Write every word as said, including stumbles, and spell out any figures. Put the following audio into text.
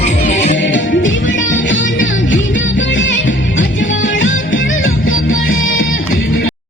દીવડામાંના ઘીના બળે, અજવાળા ત્રણ લોક પડે.